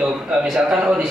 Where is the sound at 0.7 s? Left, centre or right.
Centre.